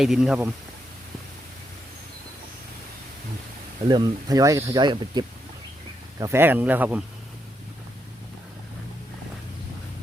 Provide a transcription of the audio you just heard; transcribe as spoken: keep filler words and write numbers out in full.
ดินครับผม เริ่มทยอยทยอยกันไปเก็บ กาแฟกันแล้วครับผม